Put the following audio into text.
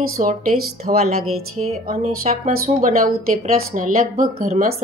Shortage થવા લાગે છે અને શાકમાં શું બનાવવું તે પ્રશ્ન લગભગ ઘરમાં.